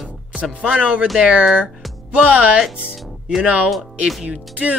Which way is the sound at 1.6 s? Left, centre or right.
Right.